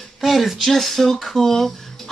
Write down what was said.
That is just so cool.